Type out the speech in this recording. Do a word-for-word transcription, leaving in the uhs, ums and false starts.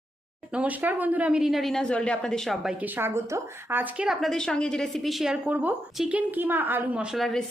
নমস্কার বন্ধুরা, আমি রিনা, রিনা জলডে আপনাদের সবাইকে স্বাগত। আজকের আপনাদের সঙ্গে যে রেসিপি শেয়ার করব, চিকেন কিমা আলু মশলার রেসিপি।